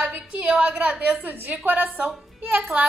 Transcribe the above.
Que eu agradeço de coração. E é claro,